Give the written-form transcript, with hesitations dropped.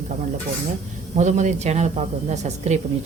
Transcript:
கமெண்ட்டில் போடுங்க. முத முத என் சேனலை பார்க்க வந்தால் சப்ஸ்கிரைப் பண்ணி.